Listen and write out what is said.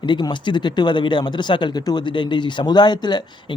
இன்றைக்கு மஸ்ஜிது கட்டுவதை விட, மத்ரஸாக்கள் கட்டுவதை விட, இன்றைக்கு சமுதாயத்தில்.